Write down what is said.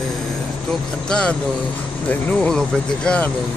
Todo cantando, desnudo, festejando.